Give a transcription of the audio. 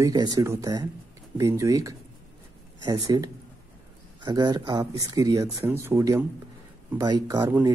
Acid होता है, benzoic acid, अगर आप इसकी reaction sodium bicarbonate.